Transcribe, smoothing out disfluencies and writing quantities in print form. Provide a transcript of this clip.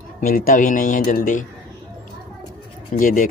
मिलता भी नहीं है जल्दी। ये देख।